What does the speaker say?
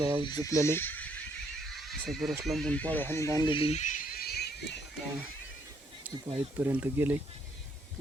झुपलेले असं ब्रश लावून पाळू हाणून आणलेली. आता इथपर्यंत गेले.